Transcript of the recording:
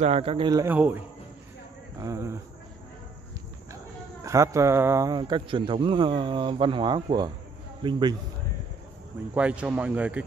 Ra các cái lễ hội hát các truyền thống văn hóa của Ninh Bình. Mình quay cho mọi người cái.